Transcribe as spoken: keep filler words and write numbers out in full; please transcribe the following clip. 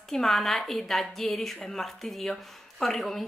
Settimana e da ieri, cioè martedì, ho ricominciato.